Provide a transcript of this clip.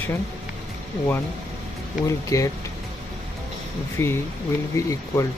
1 will get V will be equal.